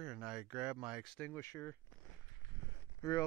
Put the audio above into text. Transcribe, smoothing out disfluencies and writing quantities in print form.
And I grabbed my extinguisher real